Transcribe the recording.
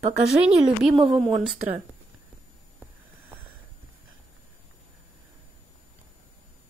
Покажи нелюбимого монстра.